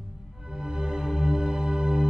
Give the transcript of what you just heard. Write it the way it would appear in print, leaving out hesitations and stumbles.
(no speech)